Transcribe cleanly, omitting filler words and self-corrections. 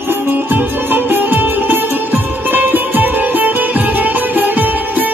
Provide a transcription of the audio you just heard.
(no speech)